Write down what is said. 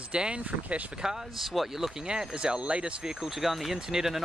Dan from Cash for Cars. What you're looking at is our latest vehicle to go on the internet in an